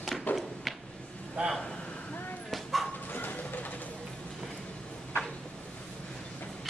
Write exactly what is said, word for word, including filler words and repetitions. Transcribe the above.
Down.